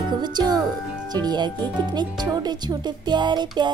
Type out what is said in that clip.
देखो बच्चों, चिड़िया के कितने छोटे छोटे प्यारे प्यारे।